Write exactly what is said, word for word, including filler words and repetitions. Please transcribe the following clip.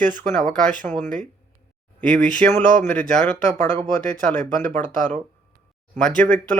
చేసుకునే అవకాశం ఉంది. ఈ విషయంలో మీరు జాగ్రత్త పడకపోతే చాలా ఇబ్బంది పడతారు. మధ్య వ్యక్తుల.